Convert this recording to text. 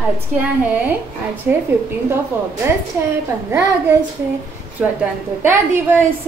आज क्या है? आज है 15 ऑफ अगस्त है, 15 अगस्त है, स्वतंत्रता दिवस।